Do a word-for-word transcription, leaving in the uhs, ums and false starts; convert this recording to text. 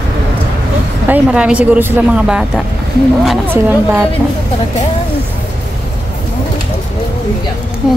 Ay, marami siguro sila mga bata. May mga anak silang bata. Ayan.